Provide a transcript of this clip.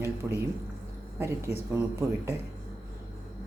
മഞ്ഞൾപ്പൊടിയും അര ടീസ്പൂൺ ഉപ്പുമിട്ട്.